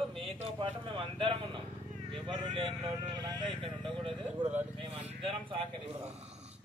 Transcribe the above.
మీతో పాటు మేము అందరం ఉన్నాం. ఎవరు లేని లోటు కూడా ఇక్కడ ఉండకూడదు. మేము అందరం సహకరిస్తాం.